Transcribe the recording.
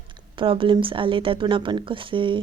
Problems आले त्यातून आपण कसे.